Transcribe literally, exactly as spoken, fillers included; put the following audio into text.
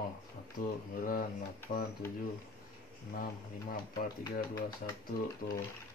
Satu, sembilan, delapan, tujuh, enam, lima, empat, tiga, dua, satu. Tuh.